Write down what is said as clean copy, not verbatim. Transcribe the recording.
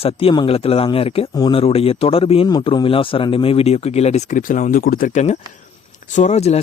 சத்தியமங்கலத்தில் தாங்க இருக்குது. ஓனருடைய தொடர்பு எண் மற்றும் விலாசம் ரெண்டுமே வீடியோக்கு கீழே டிஸ்கிரிப்ஷனில் வந்து கொடுத்துருக்காங்க. ஸ்வராஜில்